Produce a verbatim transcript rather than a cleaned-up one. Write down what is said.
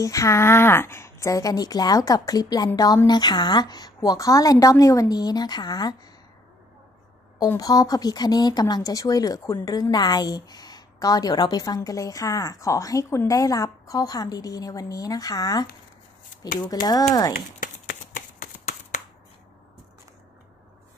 ค่ะ เจอกันอีกแล้วกับคลิปแรนดอมนะคะ หัวข้อแรนดอมในวันนี้นะคะ องค์พ่อพระพิฆเนศกำลังจะช่วยเหลือคุณเรื่องใด ก็เดี๋ยวเราไปฟังกันเลยค่ะ ขอให้คุณได้รับข้อความดีๆในวันนี้นะคะ ไปดูกันเลย